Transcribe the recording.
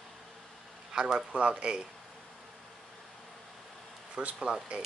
How do I pull out A? First pull out A.